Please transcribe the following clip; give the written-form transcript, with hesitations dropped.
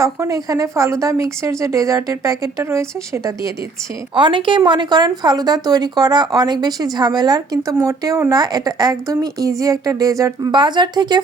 তখন এখানে ফালুদা মিক্সের যে ডেজার্টের প্যাকেটটা রয়েছে সেটা দিয়ে দিচ্ছি। অনেকেই মনে করেন ফালুদা তৈরি করা অনেক বেশি ঝামেলার, কিন্তু মোটেও না, এটা একদমই ইজি একটা ডেজার্ট। বাজার থেকে।